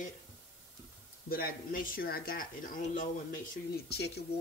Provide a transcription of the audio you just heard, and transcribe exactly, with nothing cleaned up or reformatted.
But I make sure I got it on low and make sure you need to check your water.